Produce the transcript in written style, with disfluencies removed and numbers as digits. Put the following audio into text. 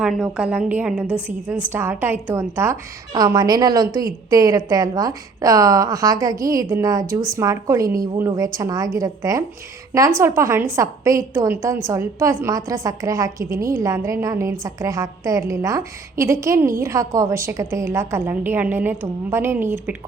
ಹಣ್ಣು, ಕಲ್ಲಂಗಡಿ ಹಣ್ಣದು season start ಆಯಿತು ಅಂತ. ಮನೆಯಲ್ಲಂತೂ ಇದ್ದೇ ಇರುತ್ತೆ ಅಲ್ವಾ? ಹಾಗಾಗಿ ಇದನ್ನು ಜ್ಯೂಸ್ ಮಾಡ್ಕೊಳ್ಳಿ ನೀವೂ, ಚೆನ್ನಾಗಿರುತ್ತೆ. ನಾನು ಸ್ವಲ್ಪ ಹಣ್ಣು ಸಪ್ಪೆ ಇತ್ತು ಅಂತ ಒಂದು ಸ್ವಲ್ಪ ಮಾತ್ರ ಸಕ್ಕರೆ ಹಾಕಿದ್ದೀನಿ, ಇಲ್ಲಾಂದರೆ ನಾನೇನು ಸಕ್ಕರೆ ಹಾಕ್ತಾ ಇರಲಿಲ್ಲ. ಇದಕ್ಕೆ ನೀರು ಹಾಕೋ ಅವಶ್ಯಕತೆ ಇಲ್ಲ, ಕಲ್ಲಂಗಡಿ ಹಣ್ಣೇ ತುಂಬಾ ನೀರು ಬಿಟ್ಕೊಂಡು.